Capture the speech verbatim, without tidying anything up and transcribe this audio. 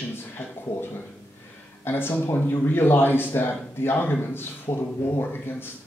Headquarters. And at some point you realize that the arguments for the war against